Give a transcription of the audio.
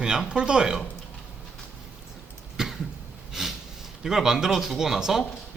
그냥 폴더예요. 이걸 만들어 주고 나서.